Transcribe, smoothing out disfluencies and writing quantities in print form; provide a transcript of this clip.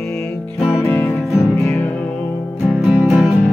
Coming from you.